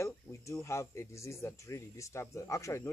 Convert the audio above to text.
We do have a disease that really disturbs us. Actually, not.